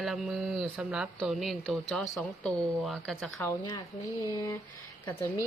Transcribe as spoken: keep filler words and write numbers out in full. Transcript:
ละมือสำหรับตัวเน้นตัวเจาะสองตัวก็จะเข้ายากแน่ก็จะมี